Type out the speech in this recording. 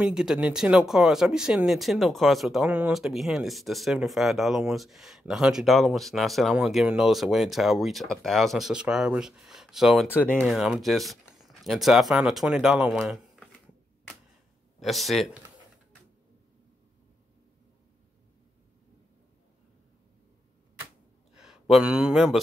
Me get the Nintendo cards. I be seeing Nintendo cards, but the only ones that be handed is the $75 ones and the $100 ones. And I said I want to give those away until I reach 1,000 subscribers. So until then, until I find a $20 one. That's it. But remember,